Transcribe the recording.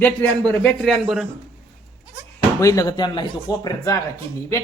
Battery आण बरं, battery आण बरं. बैल का त्यांना इथं कोपऱ्यात जागा केली.